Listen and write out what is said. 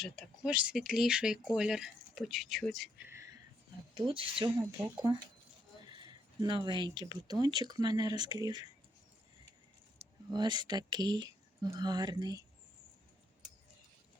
Вже також світліший колір по чуть-чуть. А тут з цього боку новенький бутончик в мене розквів. Ось такий гарний.